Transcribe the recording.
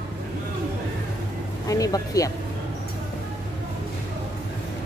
อันนี้บักเขียบ